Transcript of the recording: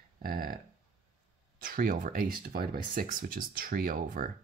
3 over 8 divided by 6, which is 3 over